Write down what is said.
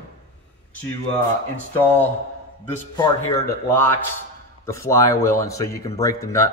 to install this part here that locks the flywheel, and so you can break the nut.